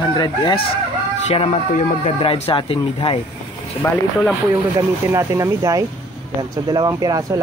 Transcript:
200S. Siya naman po yung magda-drive sa ating mid-high. So bali ito lang po yung gagamitin natin na mid-high. Yan, so dalawang piraso.